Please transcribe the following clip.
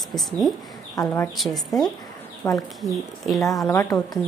రెసిపీస్ని అలవాటు చేస్తే వాళ్ళకి ఇలా అలవాటు అవుతుంది.